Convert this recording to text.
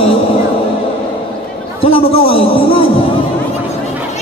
Sẽ là một câu hỏi tiếng Anh.